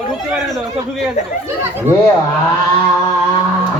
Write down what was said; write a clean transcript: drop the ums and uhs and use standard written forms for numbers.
ঢুকতে পারেনি তো, সব ঢুকে গেছে। এ।